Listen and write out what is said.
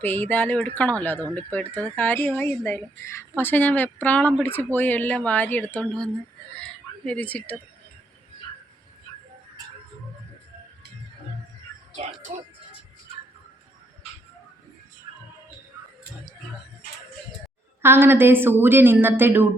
പെയ്താലും എടുക്കണമല്ലോ, അതുകൊണ്ട് ഇപ്പോൾ എടുത്തത് കാര്യമായി എന്തായാലും. പക്ഷേ ഞാൻ വെപ്രാളം പിടിച്ച് പോയി എല്ലാം വാരി എടുത്തോണ്ട് വന്ന് വിരിച്ചിട്ടത്. അങ്ങനെ ദേ സൂര്യൻ ഇന്നത്തെ ഡ്യൂട്ടി.